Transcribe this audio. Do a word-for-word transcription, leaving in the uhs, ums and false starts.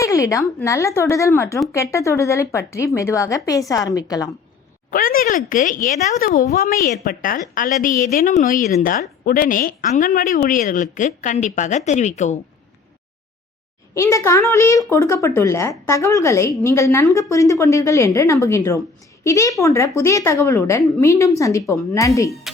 குழந்தைகளிடம் நல்ல தொடுதல் மற்றும் கெட்ட தொடுதலை பற்றி மெதுவாக பேச ஆரம்பிக்கலாம். குழந்தைகளுக்கு ஏதாவது ஒவ்வாமை ஏற்பட்டால் அல்லது ஏதேனும் நோய் இருந்தால் உடனே அங்கன்வாடி ஊழியர்களுக்கு கண்டிப்பாக தெரிவிக்கவும். இந்த காணொளியில் கொடுக்கப்பட்டுள்ள தகவல்களை நீங்கள் நன்கு புரிந்து கொண்டீர்கள் என்று நம்புகின்றோம். இதே போன்ற புதிய தகவலுடன் மீண்டும் சந்திப்போம். நன்றி.